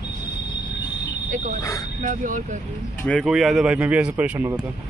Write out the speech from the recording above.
एक और मैं अभी और कर रही हूँ। मेरे को भी याद है भाई, मैं भी ऐसे परेशान होता था।